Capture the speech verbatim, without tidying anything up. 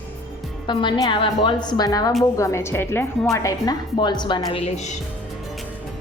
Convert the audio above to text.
પણ મને આવા બોલ્સ બનાવવા બહુ ગમે છે, એટલે હું આ ટાઈપના બોલ્સ બનાવી લઈશ.